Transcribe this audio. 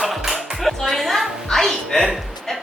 저희는 I N.